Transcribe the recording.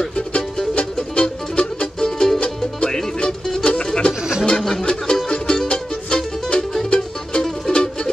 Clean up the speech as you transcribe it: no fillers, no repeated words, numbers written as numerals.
Play anything.